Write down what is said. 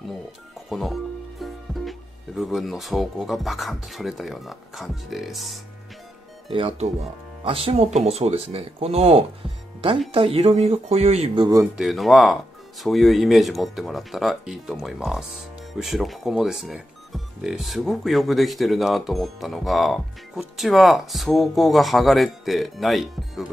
もうここの部分の装甲がバカンと取れたような感じです。あとは足元もそうですね。このだいたい色味が濃い部分っていうのはそういうイメージ持ってもらったらいいと思います。後ろここもですね。で、すごくよくできてるなと思ったのが、こっちは装甲が剥がれてない部分。